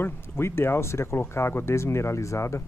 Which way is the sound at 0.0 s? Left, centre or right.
Left.